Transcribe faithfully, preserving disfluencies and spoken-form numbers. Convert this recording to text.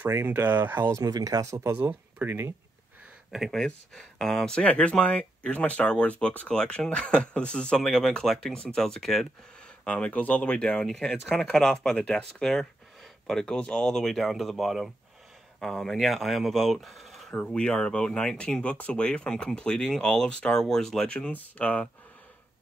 Framed uh, Howl's Moving Castle puzzle. Pretty neat. Anyways, um, so yeah, here's my here's my Star Wars books collection. This is something I've been collecting since I was a kid. Um, it goes all the way down. You can't. It's kind of cut off by the desk there, but it goes all the way down to the bottom. Um, and yeah, I am about, or we are about nineteen books away from completing all of Star Wars Legends uh,